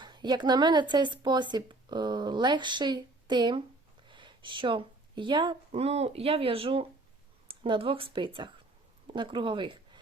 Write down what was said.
Як на мене, цей спосіб легший тим, що я в'яжу на двох спицях, на кругових.